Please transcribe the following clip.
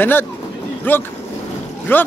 जन्नत रुक रुक।